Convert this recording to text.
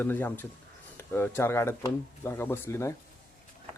जी आमच्या चार गाड्यात पण जागा बसली नाही.